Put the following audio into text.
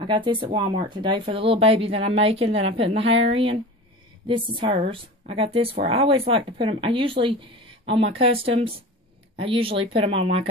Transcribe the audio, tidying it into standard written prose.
I got this at Walmart today for the little baby that I'm making that I'm putting the hair in. This is hers. I got this for her. I always like to put them, I usually, on my customs, I usually put them on like